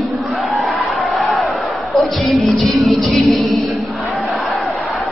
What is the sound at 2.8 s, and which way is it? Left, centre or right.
Music, centre.